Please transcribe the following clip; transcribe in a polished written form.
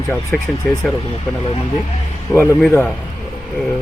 Abstraction చేశారు ఒక 30-40 మంది. వాళ్ళ మీద.